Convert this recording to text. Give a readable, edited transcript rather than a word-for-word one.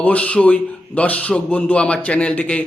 অবশ্যই দর্শক বন্ধু আমার চ্যানেলটিকে।